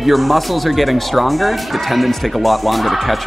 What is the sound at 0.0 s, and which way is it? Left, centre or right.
Speech, centre.